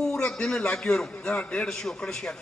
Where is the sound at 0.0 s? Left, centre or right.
Centre.